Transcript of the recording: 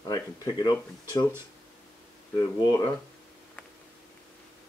I can pick it up and tilt the water.